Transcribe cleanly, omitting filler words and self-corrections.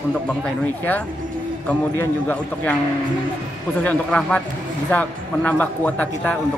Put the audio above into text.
Untuk bangsa Indonesia, kemudian juga untuk yang khususnya untuk Rahmat bisa menambah kuota kita untuk.